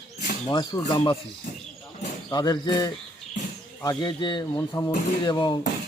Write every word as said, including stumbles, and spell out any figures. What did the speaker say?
মহেশপুর গ্রামবাসী, তাদের যে আগে যে মনসা মন্দির এবং।